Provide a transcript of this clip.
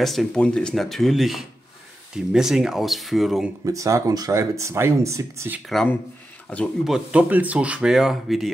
Erste im Bunde ist natürlich die Messingausführung mit sage und schreibe 72 Gramm, also über doppelt so schwer wie die